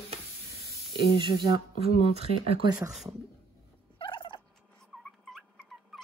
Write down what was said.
Et je viens vous montrer à quoi ça ressemble.